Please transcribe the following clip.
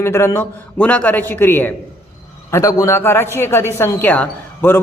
मित्रांनो, गुणाकाराची क्रिया आहे. आता गुणाकाराची एखादी संख्या बरोबर.